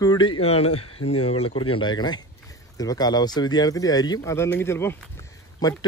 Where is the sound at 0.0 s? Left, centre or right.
Centre.